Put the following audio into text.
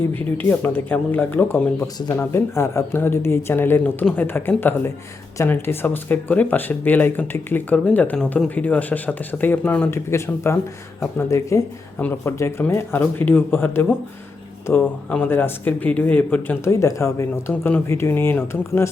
এই ভিডিওটি আপনাদের কেমন লাগলো কমেন্ট বক্সে জানাবেন। আর আপনারা যদি এই চ্যানেলে নতুন হয়ে থাকেন তাহলে চ্যানেলটি সাবস্ক্রাইব করে পাশের বেল আইকনটি ক্লিক করবেন, যাতে নতুন ভিডিও আসার সাথে সাথেই আপনারা নোটিফিকেশন পান। আপনাদেরকে আমরা পর্যায়ক্রমে আরও ভিডিও উপহার দেব। তো আমাদের আজকের ভিডিও এ পর্যন্তই। দেখা হবে নতুন কোনো ভিডিও নিয়ে নতুন কোনো।